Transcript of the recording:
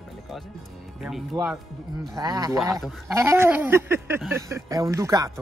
Belle cose. È un duato. È un ducato.